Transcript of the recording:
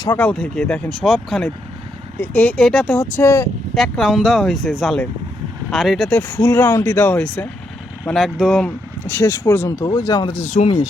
সকাল থেকে দেখেন সবখানে এটাতে হচ্ছে এক রাউন্ড দেওয়া হয়েছে জালের, আর এটাতে ফুল রাউন্ডই দেওয়া হয়েছে, মানে একদম শেষ পর্যন্ত। ওই যে আমাদের জমি।